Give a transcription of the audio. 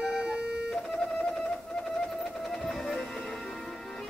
(no speech)